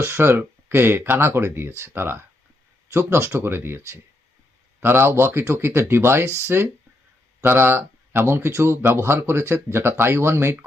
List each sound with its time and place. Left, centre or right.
0.0 s speech: right